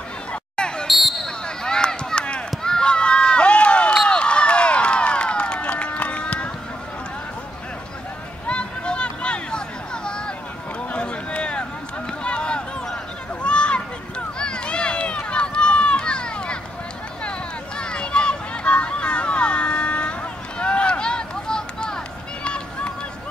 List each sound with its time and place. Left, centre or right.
0.3 s a sound: left
0.8 s basketball bounce: centre
1.2 s basketball bounce: left
2.6 s run: left
8.5 s a sound: left
10.0 s vehicle: left
10.9 s run: left
12.2 s a sound: left
22.4 s run: left